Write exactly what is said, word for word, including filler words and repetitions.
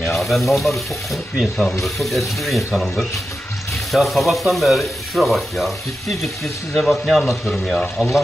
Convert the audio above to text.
Ya ben normalde çok komik bir insanımdır. Çok espri bir insanımdır. Ya sabahtan beri şura bak ya. Ciddi ciddi size bak ne anlatıyorum ya. Allah.